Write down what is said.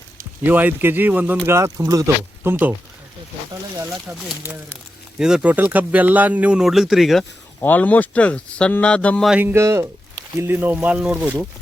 ಇವು 5 ಕೆಜಿ ಒಂದೊಂದು ಗಳ ತುಂಬ್ಲಿಕ್ತಾವ, ತುಂಬ್ತಾವ. ಟೋಟಲ್ ಎಲ್ಲ ಕಬ್ಬು ಹಿಂಗೆ ಅದ್ರಿ. ಇದು ಟೋಟಲ್ ಕಬ್ಬು ಎಲ್ಲ ನೀವು ನೋಡ್ಲಿಕ್ತೀರಿ. ಈಗ ಆಲ್ಮೋಸ್ಟ್ ಸಣ್ಣ ದಮ್ಮ ಹಿಂಗೆ ಇಲ್ಲಿ ನಾವು ಮಾಲ್ ನೋಡ್ಬೋದು.